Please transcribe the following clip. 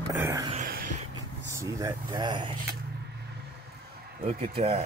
See that dash? Look at that.